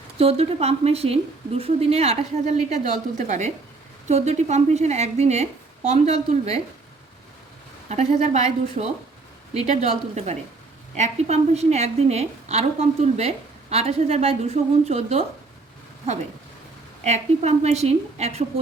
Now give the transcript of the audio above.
14টি pump machine 200 দিনে 28,000 litre জল তুলতে পারে। 14টি পাম্প মেশিন একদিনে কম জল তুলবে, 28,000 বাই 200 লিটার জল তুলতে পারে। একটি পাম্প মেশিন একদিনে আরও কম তুলবে, 28,000 বাই 200 গুণ 14 হবে। একটি পাম্প মেশিন 100।